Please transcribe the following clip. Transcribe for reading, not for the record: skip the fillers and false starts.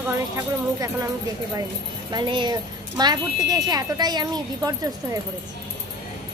গণেশ ঠাকুরের মুখ এখন আমি দেখতে পারিনি, মানে মায়াপুর থেকে এসে এতটাই আমি বিপর্যস্ত হয়ে পড়েছি।